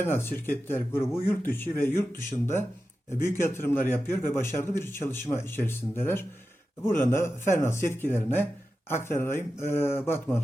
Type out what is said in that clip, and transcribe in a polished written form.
Fernas Şirketler Grubu yurt içi ve yurt dışında büyük yatırımlar yapıyor ve başarılı bir çalışma içerisindeler. Buradan da Fernas yetkilerine aktarayım. Batman.